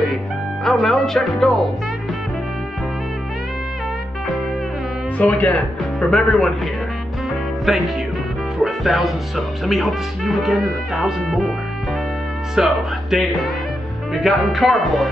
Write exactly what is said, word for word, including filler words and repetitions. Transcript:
I don't know, check the goals. So again, from everyone here, thank you for a thousand subs, and we hope to see you again in a thousand more. So, Dan, we've gotten cardboard.